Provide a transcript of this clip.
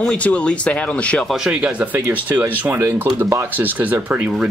Only two Elites they had on the shelf. I'll show you guys the figures too. I just wanted to include the boxes because they're pretty